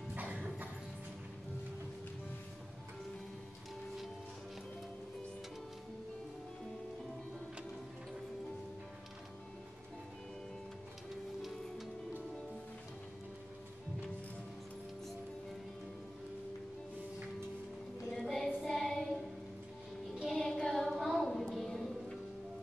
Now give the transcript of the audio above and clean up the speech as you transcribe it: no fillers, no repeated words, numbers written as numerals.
You know they say you can't go home again.